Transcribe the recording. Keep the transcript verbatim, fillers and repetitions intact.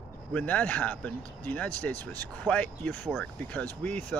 When that happened, the United States was quite euphoric because we thought